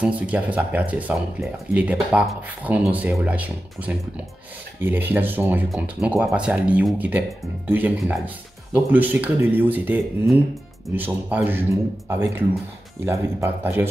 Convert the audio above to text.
Ce qui a fait sa perte, c'est ça en clair. Il n'était pas franc dans ses relations, tout simplement. Et les filles là se sont rendues compte. Donc on va passer à Léo qui était le deuxième finaliste. Donc le secret de Léo, c'était nous ne sommes pas jumeaux avec Lou. Il partageait.